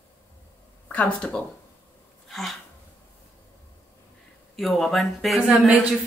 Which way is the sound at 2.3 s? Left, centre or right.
Centre.